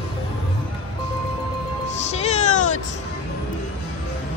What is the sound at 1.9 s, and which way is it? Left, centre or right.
Music, left.